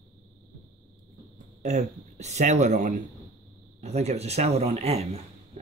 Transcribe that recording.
A Celeron, I think it was a Celeron M.